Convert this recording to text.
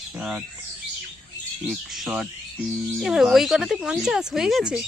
60, 61। এ ভাই, ওই কটাতে 50 হয়ে গেছে?